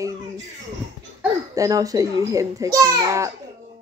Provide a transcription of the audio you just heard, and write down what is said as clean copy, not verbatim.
Then I'll show you him taking a nap.